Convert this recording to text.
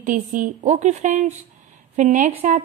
etc. Okay friends, फिर next.